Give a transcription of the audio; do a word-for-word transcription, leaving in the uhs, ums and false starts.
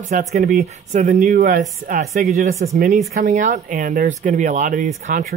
That's gonna be, so the new uh, uh, Sega Genesis Mini's coming out, and there's gonna be a lot of these Contra.